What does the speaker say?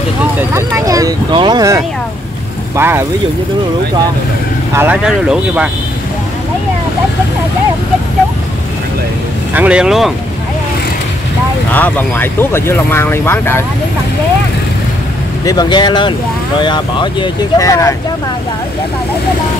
Ngon lắm đó nha. Ngon lắm hả? Ba ví dụ như đu đủ con. À lấy trái đu đủ kia ba. Dạ, lấy trái chín hay trái không chín chú? Ăn liền luôn. Đó, bà ngoại tuốt ở dưới Long An lên bán trời. Dạ, đi bằng ghe. Đi bằng ghe lên. Dạ. Rồi bỏ vô chiếc xe này. Cho bà gửi để bà lấy cái bao.